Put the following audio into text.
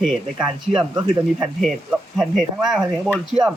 เพจในการเชื่อมก็คือจะมีแผ่นเพจแผ่นเพจข้างล่างแผ่นเพจข้างบนเชื่อม